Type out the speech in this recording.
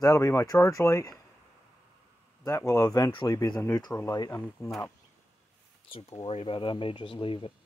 That'll be my charge light. That will eventually be the neutral light. I'm not super worried about it. I may just leave it.